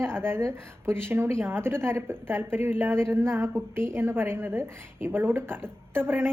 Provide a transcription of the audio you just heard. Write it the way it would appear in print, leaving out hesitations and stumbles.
അതായത് പുരുഷനോട് യാതൊരു താല്പര്യമില്ലാതിരുന്ന ആ കുട്ടി എന്ന് പറയുന്നത് ഇവളോട് കടുത്ത പ്രണയം.